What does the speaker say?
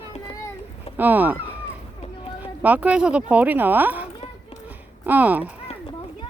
어. 마크에서도 벌이 나와? 어.